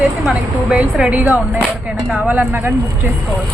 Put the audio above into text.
వచ్చేసి మనకి 2 బేల్స్ రెడీగా ఉన్నాయి. ఎవరికైనా కావాలన్నా కానీ బుక్ చేసుకోవచ్చు.